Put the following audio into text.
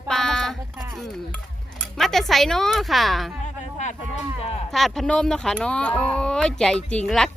ปลา มาแต่ไสเนาะค่ะ มาแต่ธาตุพนมจ้า ธาตุพนมเนาะค่ะเนาะโอ้ยใจจริงรัก